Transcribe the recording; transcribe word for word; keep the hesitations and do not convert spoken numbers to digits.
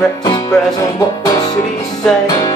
His prayers, and what words should he say?